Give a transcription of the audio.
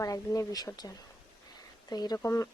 আর একদিনে বিসর্জন। তো এরকম।